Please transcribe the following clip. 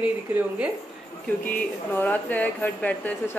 नहीं दिख रहे होंगे क्योंकि नवरात्र है, घट बैठता है, ऐसे।